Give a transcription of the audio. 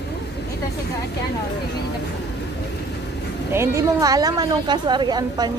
Ito si ano, si Winnie the Pooh. Eh, hindi mo nga alam anong kasarian pa niya.